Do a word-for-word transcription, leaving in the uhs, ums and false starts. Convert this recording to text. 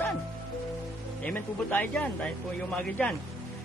Amen po ba tayo dyan? Tayo po yung umaga dyan.